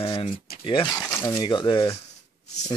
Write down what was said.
And yeah, and you got the